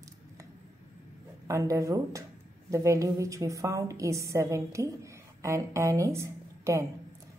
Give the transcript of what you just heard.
Under root, the value which we found is 70 and n is 10.